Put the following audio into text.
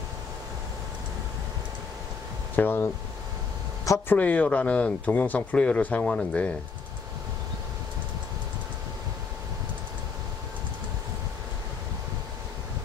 제가 팟플레이어라는 동영상 플레이어를 사용하는데,